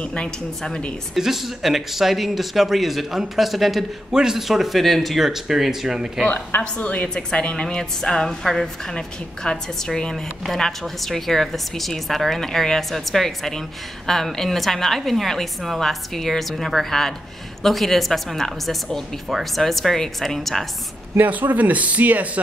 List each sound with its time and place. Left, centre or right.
0.0 s a woman's voice: left
1.1 s a woman's voice: centre
4.1 s speech: centre
6.8 s a woman's voice: left
7.2 s a woman's voice: left
10.5 s a woman's voice: centre
21.3 s speech: right